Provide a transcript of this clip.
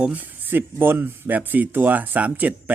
ผม 10 บนแบบ 4 ตัว 378